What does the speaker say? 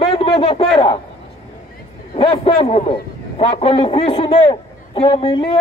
Μένουμε εδώ πέρα. Δεν φεύγουμε. Θα ακολουθήσουν και ομιλίες.